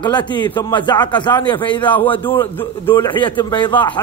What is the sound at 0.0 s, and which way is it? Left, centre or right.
Speech, centre.